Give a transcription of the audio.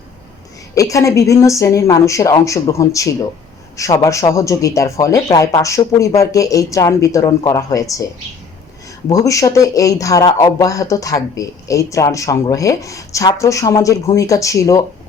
এখানে বিভিন্ন শ্রেণীর মানুষের অংশগ্রহণ ছিল। সবার সহযোগিতার ফলে প্রায় 500 পরিবারকে এই ত্রাণ বিতরণ করা হয়েছে। ভবিষ্যতে এই ধারা অব্যাহত থাকবে। এই ত্রাণ সংগ্রহে ছাত্র সমাজের ভূমিকা ছিল।